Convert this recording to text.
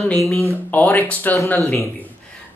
Naming or external naming.